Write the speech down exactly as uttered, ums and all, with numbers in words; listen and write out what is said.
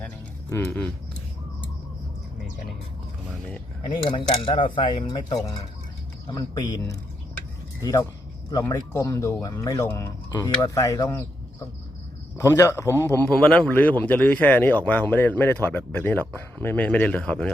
ค่นี้ อืมอืม มีแค่นี้ ประมาณนี้ อันนี้ก็เหมือนกันถ้าเราใส่มันไม่ตรง แล้วมันปีน ที่เราเราไม่ได้ก้มดูไงมันไม่ลงที่ว่าใส่ต้องต้อง ผมจะผมผมผมวันนั้นผมรื้อผมจะรื้อแค่นี้ออกมาผมไม่ได้ไม่ได้ถอดแบบแบบนี้หรอกไม่ไม่ไม่ได้ถอดแบบนี้